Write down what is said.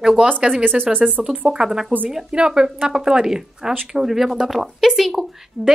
Eu gosto que as invenções francesas são tudo focadas na cozinha e na papelaria. Acho que eu devia mudar pra lá. E 5,